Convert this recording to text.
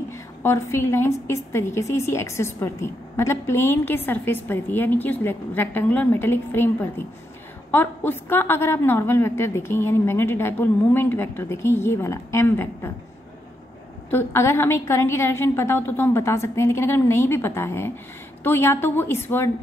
और field lines इस तरीके से इसी एक्सिस पर थी, मतलब प्लेन के सरफेस पर थी, यानी कि उस rectangular metallic frame पर थी। और उसका अगर आप नॉर्मल वेक्टर देखें, यानी magnetic dipole moment vector देखें, ये वाला एम वेक्टर, तो अगर हमें करंट की डायरेक्शन पता हो तो हम बता सकते हैं, लेकिन अगर हमें नहीं भी पता है तो या तो वो इस वर्ड।